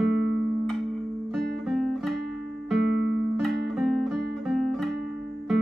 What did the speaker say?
(no speech)